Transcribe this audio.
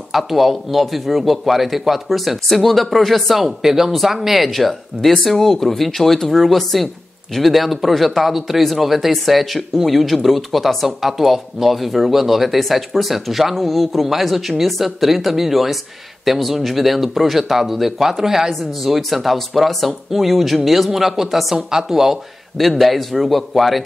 Atual 9,44%. Segunda projeção, pegamos a média desse lucro, 28,5%. Dividendo projetado 3,97, um yield bruto, cotação atual 9,97%. Já no lucro mais otimista, 30 milhões, temos um dividendo projetado de R$ 4,18 por ação, um yield mesmo na cotação atual de 10,40.